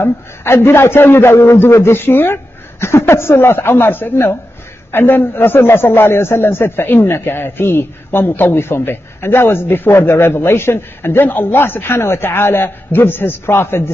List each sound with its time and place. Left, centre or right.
0.0 s a man's voice: left